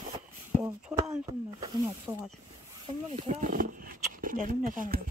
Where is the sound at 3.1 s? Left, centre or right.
Centre.